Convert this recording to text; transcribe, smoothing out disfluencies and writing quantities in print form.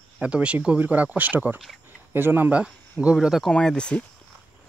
এত বেশি গভীর করা কষ্টকর, এজন্য আমরা গভীরতা কমাইয়া দিছি।